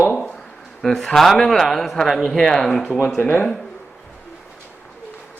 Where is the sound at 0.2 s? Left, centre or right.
Centre.